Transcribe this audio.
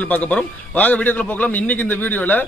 பார்க்க போறோம். வாங்க வீடியோக்குள்ள போகலாம். இன்னைக்கு இந்த வீடியோல